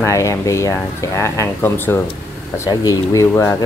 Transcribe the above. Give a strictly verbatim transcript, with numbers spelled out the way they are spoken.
Nay em đi sẽ ăn cơm sườn và sẽ review cái.